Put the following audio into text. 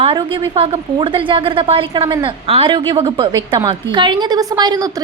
ആരോഗ്യ വിഭാഗം കൂടുതൽ ജാഗ്രത പാലിക്കണമെന്ന് ആരോഗ്യവകുപ്പ് വ്യക്തമാക്കി. കഴിഞ്ഞ ദിവസമായിരുന്നു.